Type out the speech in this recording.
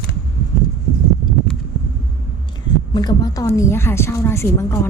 เหมือนกับว่าตอนนี้ค่ะชาวราศีมังกร